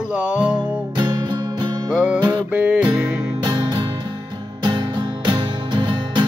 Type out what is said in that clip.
Over me.